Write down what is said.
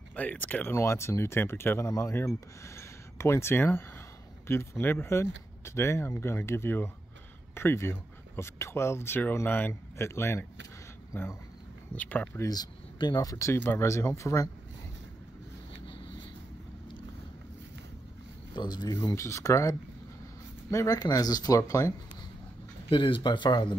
Hey, it's Kevin Watson, New Tampa Kevin. I'm out here in Poinciana, beautiful neighborhood. Today I'm going to give you a preview of 1209 Atlantic. Now, this property is being offered to you by Resi Home for Rent. Those of you whom subscribe may recognize this floor plan. It is by far the